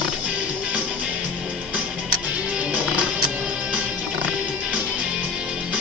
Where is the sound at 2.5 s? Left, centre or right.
Right.